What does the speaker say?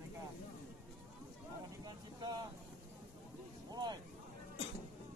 Mengheningkan cipta, mulai.